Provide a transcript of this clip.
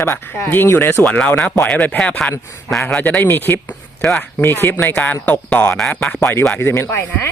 ช่ป่ะ ใช่ ยิงอยู่ในสวนเรานะ ปล่อยให้ไปแพร่พันธุ์นะเราจะได้มีคลิปใช่ป่ะมีคลิปในการตกต่อนะปะปล่อยดีกว่าพี่เซมิน ปล่อยนะ